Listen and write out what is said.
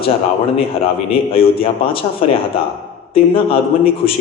રાવણને હરાવીને અયોધ્યા પાછા ફર્યા હતા. તેમના આગમનની ખુશી.